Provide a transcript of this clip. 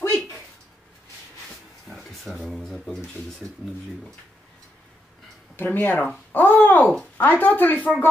Quick! Ja, kaj Sara, bova zdaj pa čez 10 minut živo. Premiero. Oh, I totally forgot.